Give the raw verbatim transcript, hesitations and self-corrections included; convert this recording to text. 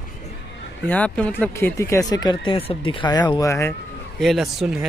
यहाँ पे मतलब खेती कैसे करते हैं सब दिखाया हुआ है। ये लहसुन है।